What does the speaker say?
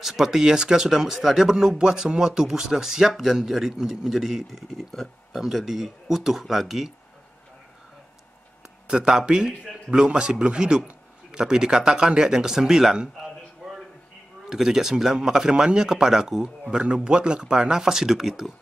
Seperti Yehezkiel sudah, setelah dia bernubuat, semua tubuh sudah siap dan menjadi utuh lagi. Tetapi masih belum hidup. Tapi dikatakan di ayat yang ke-9, 37 ayat 9, maka firman-Nya kepadaku, bernubuatlah kepada nafas hidup itu.